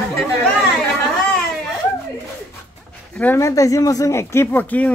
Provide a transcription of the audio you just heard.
Realmente hicimos un equipo aquí, un